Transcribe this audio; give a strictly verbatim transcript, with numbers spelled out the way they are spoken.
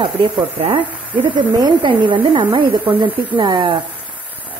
அப்படியே போட்டுறேன். இதுக்கு மேல் தண்ணி வந்து நம்ம இது கொஞ்சம் திக்.